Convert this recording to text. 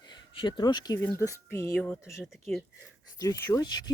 Ще трошки він доспіє. От вже такі стрючочки.